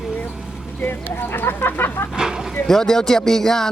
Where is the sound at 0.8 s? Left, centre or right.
Left.